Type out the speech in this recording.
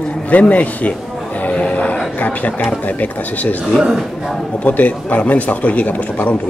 Δεν έχει κάποια κάρτα επέκτασης SD, οπότε παραμένει στα 8 GB προς το παρόν.